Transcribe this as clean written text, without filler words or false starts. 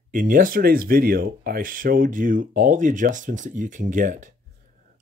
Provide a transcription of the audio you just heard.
In yesterday's video, I showed you all the adjustments that you can get.